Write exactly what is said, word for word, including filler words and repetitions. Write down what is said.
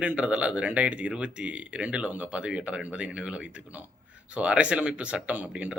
ரெண்டுன்றதால அது ரெண்டாயிரத்தி இருபத்தி ரெண்டில் அவங்க பதவியேற்றார் என்பதை நினைவில் வைத்துக்கணும். ஸோ அரசியலமைப்பு சட்டம் அப்படின்ற.